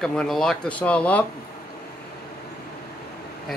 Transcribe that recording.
I'm going to lock this all up.